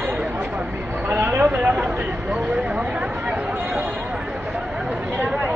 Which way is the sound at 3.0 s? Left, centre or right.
Right.